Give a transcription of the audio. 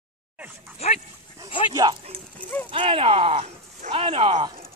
Ya. Ana. Ana.